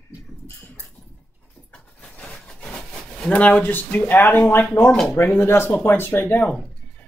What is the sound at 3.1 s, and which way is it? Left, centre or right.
Speech, left.